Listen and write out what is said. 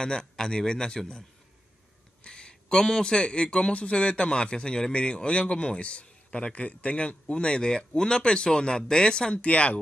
A nivel nacional. ¿Cómo sucede esta mafia, señores? Miren, oigan cómo es, para que tengan una idea. Una persona de Santiago.